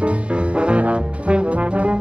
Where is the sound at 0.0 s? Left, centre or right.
Right.